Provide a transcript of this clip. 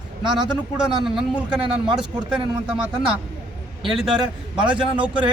ನಾನು ಅದನ್ನು ಕೂಡ ನಾನು ನನ್ನ ಮೂಲಕನೇ ನಾನು ಮಾಡಿಸ್ಕೊಡ್ತೇನೆ ಅನ್ನುವಂಥ ಮಾತನ್ನು ಹೇಳಿದ್ದಾರೆ. ಭಾಳ ಜನ ನೌಕರರು.